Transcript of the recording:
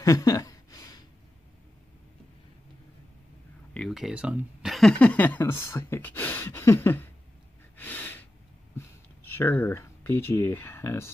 Are you okay, son? It's like, sure, peachy. It's